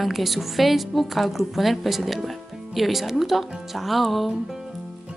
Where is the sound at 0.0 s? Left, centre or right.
Centre.